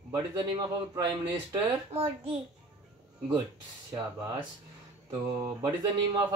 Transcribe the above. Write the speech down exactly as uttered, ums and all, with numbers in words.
What is the name of our Prime Minister? Modi. Good, शाबाश। तो what is the name of